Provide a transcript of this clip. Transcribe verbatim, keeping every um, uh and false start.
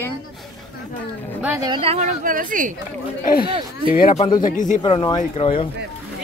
Va, de verdad, solo pero sí. Si hubiera pan dulce aquí sí, pero no hay, creo yo.